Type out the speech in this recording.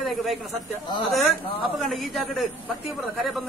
ಬೈಕ್ನ ಸತ್ಯ ಅದೇ ಅಪ್ಪಗಂಡ ಈ ಜಾಗಡ್ ಭಕ್ತಿ ಬರದ ಕರೆ ಬಂಗ.